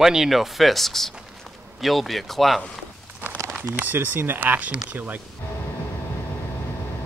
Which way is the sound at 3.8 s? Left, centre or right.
Right.